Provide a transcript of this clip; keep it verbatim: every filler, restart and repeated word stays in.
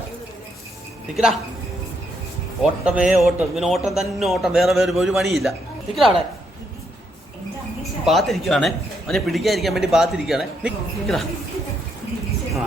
നിക്കടാ. ഓട്ടമേ ഓട്ടം, ഇവന് ഓട്ടം തന്നെ ഓട്ടം, വേറെ വേറെ ഒരു പണിയില്ല. നിക്കടാ അവിടെ. പാത്തിരിക്കുവാണേ, അവനെ പിടിക്കാതിരിക്കാൻ വേണ്ടി പാത്തിരിക്കുവാണേ. നിക്കടാ.